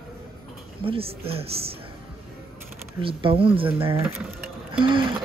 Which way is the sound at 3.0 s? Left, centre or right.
Centre.